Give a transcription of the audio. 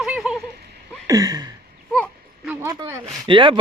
போ, நான் ஓட்டவே இல்லை. ஏன்?